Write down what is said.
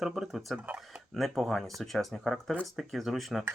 Бритви — це непогані сучасні характеристики, зручно.